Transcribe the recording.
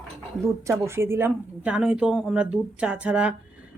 দুধ চা বসিয়ে দিলাম। জানোই তো আমরা দুধ চা ছাড়া।